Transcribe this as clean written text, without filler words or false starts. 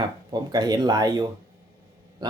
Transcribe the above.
ครับ ผมก็เห็นหลายอยู่